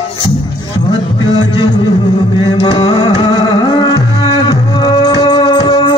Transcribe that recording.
ସତ୍ୟ ଯୁଗେ ମା।